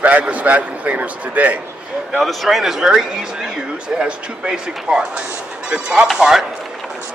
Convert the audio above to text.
Bagless vacuum cleaners today. Now the Serena is very easy to use. It has two basic parts. The top part